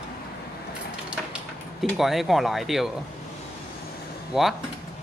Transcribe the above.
顶悬彼看来会著无？我。